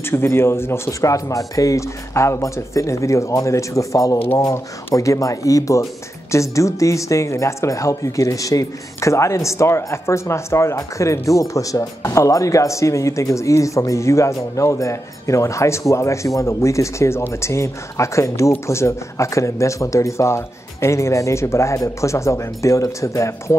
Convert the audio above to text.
YouTube videos, you know, subscribe to my page. I have a bunch of fitness videos on there that you can follow along, or get my ebook. Just do these things, and that's gonna help you get in shape. Because I didn't start, at first when I started, I couldn't do a push-up. A lot of you guys see me and you think it was easy for me. You guys don't know that, you know, in high school, I was actually one of the weakest kids on the team. I couldn't do a push-up. I couldn't bench 135, anything of that nature, but I had to push myself and build up to that point.